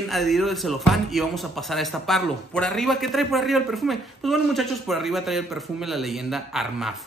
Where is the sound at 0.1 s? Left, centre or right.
Centre.